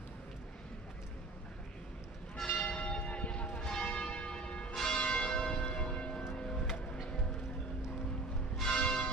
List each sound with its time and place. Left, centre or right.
2.4 s church bell: left
6.3 s music: left
8.7 s church bell: left